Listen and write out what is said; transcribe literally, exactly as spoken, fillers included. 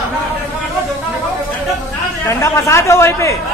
डंडा फंसा दो वहीं पे।